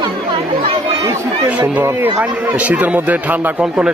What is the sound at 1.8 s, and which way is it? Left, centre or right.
Speech, right.